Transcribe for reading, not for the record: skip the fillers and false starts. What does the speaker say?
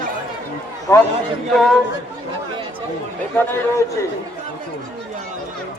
সব তীর্থ এখানেই রয়েছে।